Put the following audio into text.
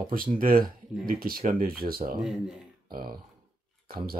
바쁘신데 이렇게 시간 내주셔서 네네. 감사.